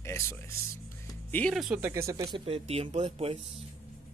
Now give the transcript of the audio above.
Eso es. Y resulta que ese PSP, tiempo después,